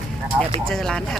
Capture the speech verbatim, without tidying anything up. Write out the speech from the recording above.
เดี๋ยวไปเจอร้านถัด